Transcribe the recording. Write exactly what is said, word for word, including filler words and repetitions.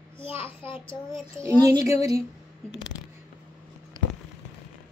Я хочу это. Не, не говори.